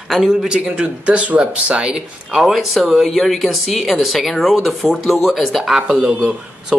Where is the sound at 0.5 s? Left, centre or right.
Centre.